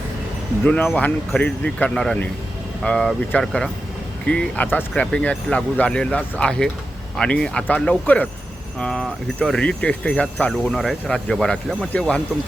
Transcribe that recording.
जुनं वाहन खरेदी करणाऱ्याने विचार करा की आता स्क्रॅपिंग ॲक्ट लागू झालेलाच आहे आणि आता लवकरच इथं रिटेस्ट ह्या चालू होणार आहेत राज्यभरातल्या. मग ते वाहन तुमचं.